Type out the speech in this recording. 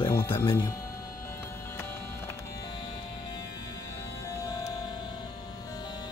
I want that menu.